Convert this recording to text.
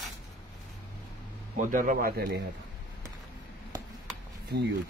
موديل روعة تاني هذا في ال nude.